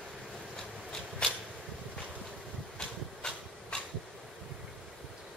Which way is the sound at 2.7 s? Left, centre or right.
Centre.